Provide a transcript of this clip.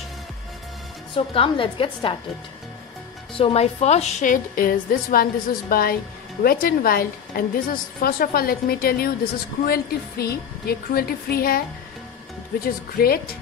So come, let's get started. So my first shade is this one. This is by Wet n Wild, and this is, first of all, let me tell you, this is cruelty free. ये cruelty free है, which is great.